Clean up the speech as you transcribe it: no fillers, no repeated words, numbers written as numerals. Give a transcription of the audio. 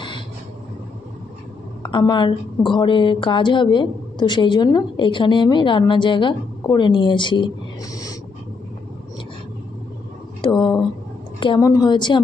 আমার ঘরে কাজ হবে, তো সেই জন্য এখানে আমি রান্নার জায়গা করে নিয়েছি। তো কেমন হয়েছে?